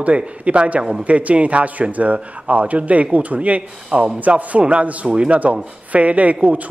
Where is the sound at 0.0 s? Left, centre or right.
Right.